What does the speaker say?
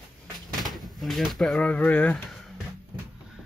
It gets better over here.